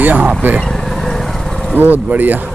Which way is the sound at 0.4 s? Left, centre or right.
Right.